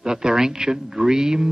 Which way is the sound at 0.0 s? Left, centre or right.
Right.